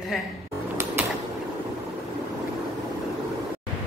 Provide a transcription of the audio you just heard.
हैं।